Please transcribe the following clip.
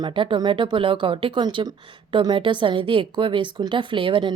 Tomato pulao కాబట్టి కొంచెం tomatoes అనేది ఎక్కువ వేసుకుంటే ఫ్లేవర్.